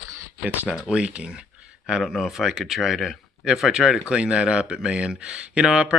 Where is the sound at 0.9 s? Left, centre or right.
Centre.